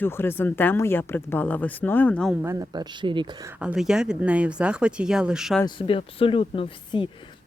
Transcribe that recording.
Цю хризантему я придбала весною, вона у мене перший рік. Але я від неї в захваті, я лишаю собі абсолютно всі.